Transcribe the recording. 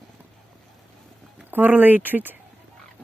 Курличуть.